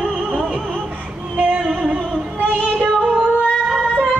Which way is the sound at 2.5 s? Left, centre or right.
Right.